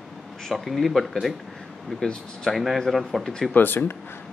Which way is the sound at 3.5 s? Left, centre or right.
Left.